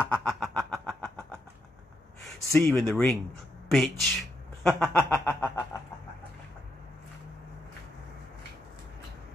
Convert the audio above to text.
See you in the ring, bitch.